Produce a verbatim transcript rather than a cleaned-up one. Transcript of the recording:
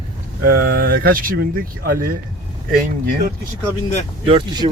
Ee, kaç kişi bindik? Ali, Engin. dört kişi kabinde. dört kişi.